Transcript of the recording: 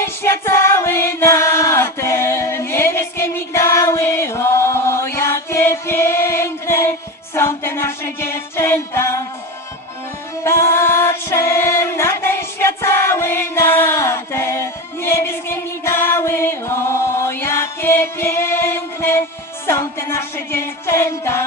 Świat cały, na te niebieskie migdały, o jakie piękne są te nasze dziewczęta. Patrzę na ten świat cały, na te niebieskie migdały, o jakie piękne są te nasze dziewczęta.